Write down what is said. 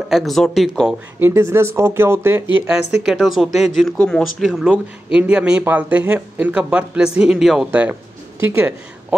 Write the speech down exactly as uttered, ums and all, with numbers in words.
Exotic cow. Indigenous cow क्या होते हैं? ये ऐसे कैटल्स होते हैं जिनको मोस्टली हम लोग इंडिया में ही पालते हैं, इनका बर्थ प्लेस ही इंडिया होता है, ठीक है। और।